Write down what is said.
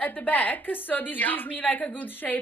At the back, so this gives me like a good shape.